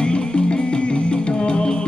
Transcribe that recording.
(no speech)